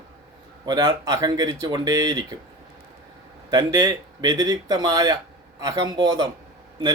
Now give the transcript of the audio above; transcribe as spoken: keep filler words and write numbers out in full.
ഒരാൾ അഹങ്കരിച്ചു കൊണ്ടേയിരിക്കും. തന്റെ വ്യതിരിക്തമായ അഹംബോധം.